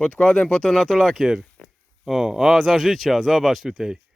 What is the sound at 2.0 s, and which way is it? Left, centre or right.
Speech, centre.